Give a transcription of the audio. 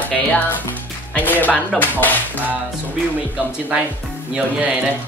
Cái anh ấy bán đồng hồ và số bill mình cầm trên tay nhiều như này đây.